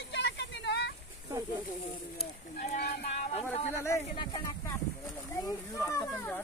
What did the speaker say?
ನೀನು.